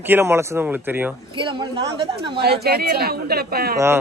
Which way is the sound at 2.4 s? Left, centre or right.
Right.